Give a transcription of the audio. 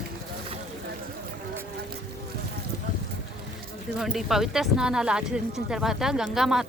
ఇదిగోండి, పవిత్ర స్నానాలు ఆచరించిన తర్వాత గంగామాత.